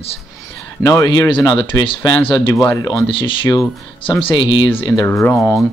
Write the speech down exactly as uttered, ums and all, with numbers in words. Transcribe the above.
Now here is another twist. Fans are divided on this issue. Some say he is in the wrong.